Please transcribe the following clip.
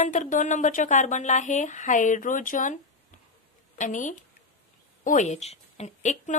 नंतर 2 नंबरच्या कार्बनला आहे हायड्रोजन आणि OH आणि 1.